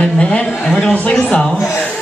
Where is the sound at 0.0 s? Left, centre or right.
Left.